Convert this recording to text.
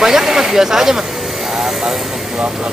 Banyak ya, Mas, biasa aja, Mas. Nah, paling untuk 20.